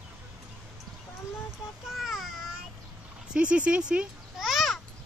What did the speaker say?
See, see, see, see.